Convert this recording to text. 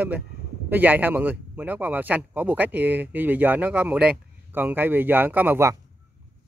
nó dài hơn mọi người, mà nó có màu xanh. Có bồ cách thì bây giờ nó có màu đen, còn cây bây giờ có màu vàng.